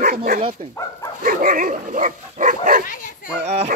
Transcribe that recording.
No le laten.